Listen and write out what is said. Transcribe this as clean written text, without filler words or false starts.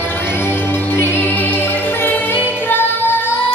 Рідний край.